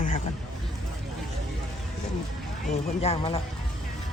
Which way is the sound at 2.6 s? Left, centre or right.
Left.